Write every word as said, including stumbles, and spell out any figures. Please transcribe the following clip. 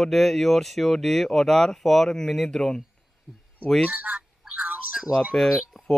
Your C O D order for mini drone with Wape.